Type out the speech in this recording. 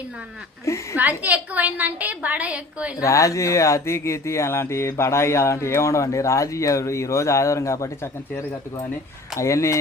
రాజీ ఎక్కువైందంటే బడ ఎక్కువైంది. రాజీ అతి గీతి అలాంటి బడాయి అలాంటి ఏముండవండి. రాజీ ఈ రోజు ఆదివారం కాబట్టి చక్కని చీర కట్టుకొని అవన్నీ.